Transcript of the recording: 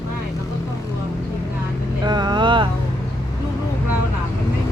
ไม่เราก็ต้องรวมทีมงานนั่นแหละ อ๋อ ลูกๆเราน่ะมันไม่